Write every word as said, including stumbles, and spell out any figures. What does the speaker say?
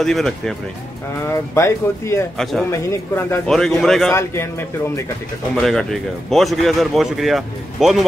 में रखते हैं अपने? बाइक होती है। अच्छा। वो महीने की कुरानदाजी और एक उम्रे का साल के एंड में फिर उम्रे का टिकट। उम्रे का, ठीक है। बहुत शुक्रिया सर, बहुत शुक्रिया, बहुत।